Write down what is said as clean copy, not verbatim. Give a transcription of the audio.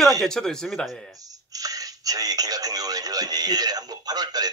개체도 있습니다. 예. 저희 개 같은 경우는 제가 이제 1년에 한 번 8월 달에.